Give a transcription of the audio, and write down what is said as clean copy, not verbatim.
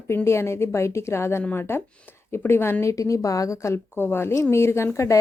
పిండి అనేది బయటికి రాదనమాట. ఇప్పుడు ఇవన్నిటిని బాగా కలుపుకోవాలి. మీరు కనుక.